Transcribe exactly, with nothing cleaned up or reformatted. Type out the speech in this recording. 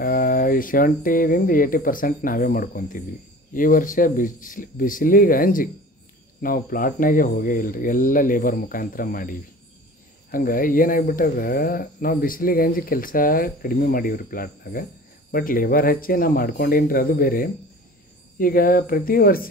ಈ ಸೆವೆಂಟಿದಿಂದ eighty percent ನಾವೇ ಮಾಡ್ಕೊತಿದ್ವಿ. ಈ ವರ್ಷ ಬಿಸ್ಲು ಬಿಸಿಲಿಗೆ ಅಂಜಿ ನಾವು ಪ್ಲಾಟ್ನಾಗೆ ಹೋಗೇ ಇಲ್ಲ ರೀ, ಎಲ್ಲ ಲೇಬರ್ ಮುಖಾಂತರ ಮಾಡೀವಿ. ಹಂಗೆ ಏನಾಗ್ಬಿಟ್ಟದ, ನಾವು ಬಿಸಿಲಿಗೆ ಅಂಜಿ ಕೆಲಸ ಕಡಿಮೆ ಮಾಡೀವಿ ರೀ ಪ್ಲಾಟ್ನಾಗ. ಬಟ್ ಲೇಬರ್ ಹಚ್ಚಿ ನಾ ಮಾಡ್ಕೊಂಡೀನಿ ರೀ, ಅದು ಬೇರೆ. ಈಗ ಪ್ರತಿ ವರ್ಷ.